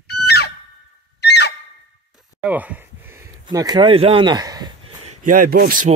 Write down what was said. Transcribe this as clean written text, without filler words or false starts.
Evo, na kraju dana ja i Bob smo.